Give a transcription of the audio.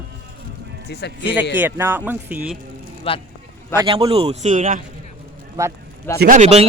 ศรีสะเกษ ศรีสะเกษเนาะเมืองศรี วัด วัดยังบ่รู้ชื่อนะ วัด สิพาไปเบิ่ง